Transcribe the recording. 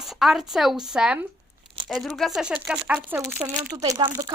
Z Arceusem. Druga saszetka z Arceusem. Ją tutaj dam do